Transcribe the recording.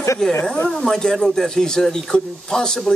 Yeah, my dad wrote that. He said he couldn't possibly.